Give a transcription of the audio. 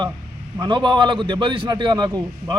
మనోభావాలకు దెబ్బతీసినట్టుగా నాకు.